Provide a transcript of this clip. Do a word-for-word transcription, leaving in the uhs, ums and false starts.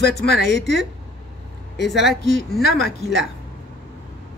Vêtement na ye te ezalaki na makila.